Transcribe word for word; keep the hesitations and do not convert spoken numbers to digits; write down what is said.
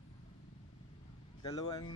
Dalawa yung